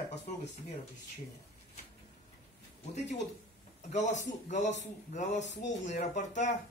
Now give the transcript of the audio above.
По строгости мера пресечения. Вот эти вот голословные рапорта.